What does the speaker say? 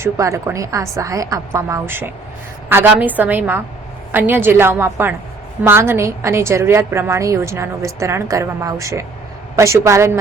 પશુપાલકોને આ સહાય આપવામાં આવશે. આગામી સમયમાં અન્ય જિલ્લાઓમાં પણ માંગને અને જરૂરિયાત પ્રમાણે યોજનાનું વિસ્તરણ કરવામાં આવશે. પશુપાલન.